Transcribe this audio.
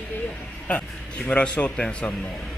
木村商店さんの。